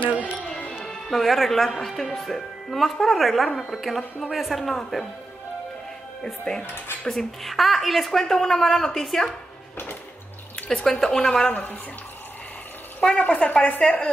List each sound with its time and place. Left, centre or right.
0.1 s music: right
0.4 s music: left
0.8 s speech: centre
6.2 s a woman's voice: centre
6.6 s speech: left
7.1 s a woman's voice: centre
10.7 s a woman's voice: centre
13.3 s speech: left